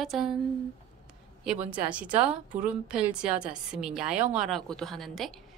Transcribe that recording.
짜잔! 얘 뭔지 아시죠? 브룸펠지아 자스민, 야영화라고도 하는데